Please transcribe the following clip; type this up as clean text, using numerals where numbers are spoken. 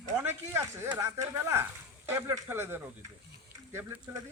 অনেকেই আছে রাতের বেলা ট্যাবলেট ফেলে দেয় নদীতে, ট্যাবলেট ফেলে দিয়ে।